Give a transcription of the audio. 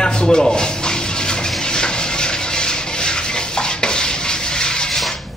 Hassle at all.